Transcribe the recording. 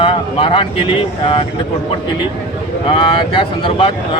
मारहाण केली, तिकडे तोडफोड केली. त्या संदर्भात.